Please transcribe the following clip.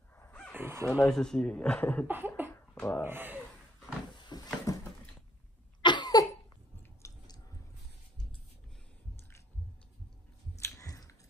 It's so nice to see you again. Wow.